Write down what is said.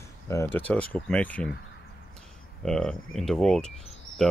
The telescope making in the world,